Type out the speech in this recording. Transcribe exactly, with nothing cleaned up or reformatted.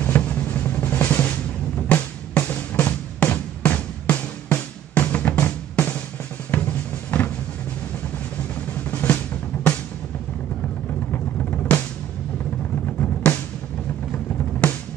(no speech)